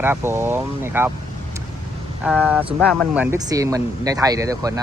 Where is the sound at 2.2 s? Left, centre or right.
Centre.